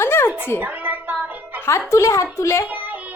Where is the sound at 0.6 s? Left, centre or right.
Right.